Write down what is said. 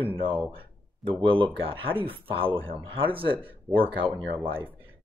Know the will of God? How do you follow him? How does it work out in your life?